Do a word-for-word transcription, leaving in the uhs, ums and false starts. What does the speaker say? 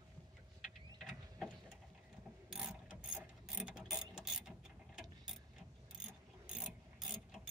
(no speech)